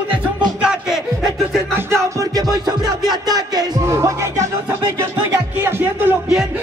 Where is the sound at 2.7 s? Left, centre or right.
Right.